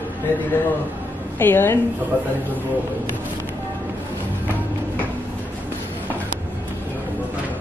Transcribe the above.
Eh, tingnan mo. Ayun. Kapatanim ng buhok.